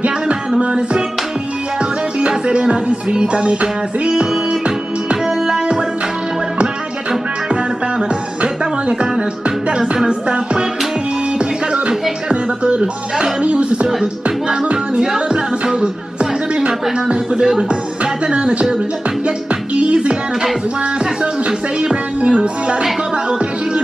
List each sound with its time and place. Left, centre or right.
0.6 s music: right
4.1 s music: centre
10.0 s music: right
12.3 s speech: right
15.0 s music: right
17.1 s speech: right
19.2 s music: right
21.0 s speech: right